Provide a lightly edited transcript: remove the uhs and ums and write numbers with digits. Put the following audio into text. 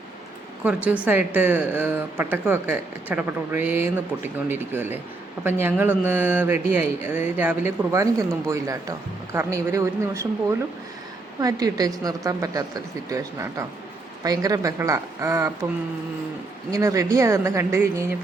കുറച്ച് ദിവസമായിട്ട് പട്ടക്കമൊക്കെ ചടപടേന്ന് പൊട്ടിക്കൊണ്ടിരിക്കുമല്ലേ. അപ്പം ഞങ്ങളൊന്ന് റെഡിയായി. അതായത് രാവിലെ കുർബാനയ്ക്കൊന്നും പോയില്ല കേട്ടോ. കാരണം ഇവരെ ഒരു നിമിഷം പോലും മാറ്റിയിട്ടേച്ച് നിർത്താൻ പറ്റാത്തൊരു സിറ്റുവേഷനാണ് കേട്ടോ. ഭയങ്കര ബഹള. അപ്പം ഇങ്ങനെ റെഡിയാകുന്ന കണ്ടു കഴിഞ്ഞ് കഴിഞ്ഞപ്പോൾ.